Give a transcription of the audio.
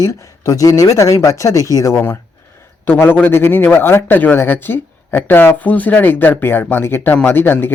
তো যে নেবে তাকে আমি বাচ্চা দেখিয়ে দেবো আমার। তো ভালো করে দেখে নিন। এবার আরেকটা জোড়া দেখাচ্ছি, একটা ফুল সিরার একদার পেয়ার, বাঁদিকেরটা মাদি, ডান দিকের।